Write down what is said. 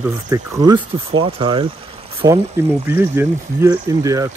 Das ist der größte Vorteil von Immobilien hier in der